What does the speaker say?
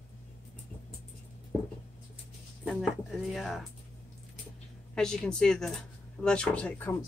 And the as you can see, the electrical tape comes